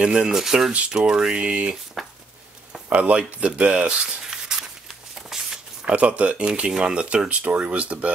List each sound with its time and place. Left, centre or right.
0.0 s speech: centre
0.7 s speech: right
2.9 s speech: right
4.2 s a sound: centre
5.9 s speech: right